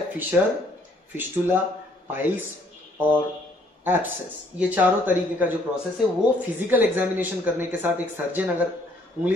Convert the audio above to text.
Fisher, fistula, piles और abscess, ये चारों तरीके का जो प्रोसेस है वो फिजिकल एग्जामिनेशन करने के साथ एक सर्जन अगर उंगली